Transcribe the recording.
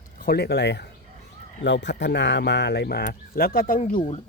เขาเรียกอะไร เราพัฒนามาอะไรมา แล้วก็ต้องอยู่